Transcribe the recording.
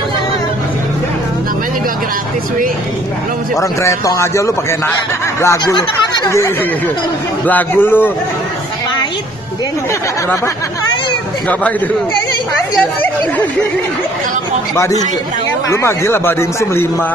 Namanya juga gratis, Wi. Orang kretong aja lu pakai naik lagu lu. Lagu lu. Pahit. Kenapa? Pahit. Enggak pahit. Kayaknya ikhlas gak sih? Bading, lu mah gila, bading sum 5.